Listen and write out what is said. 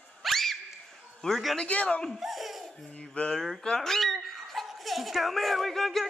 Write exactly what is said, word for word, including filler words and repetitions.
We're gonna get him. You better come here. Come here, we're gonna get.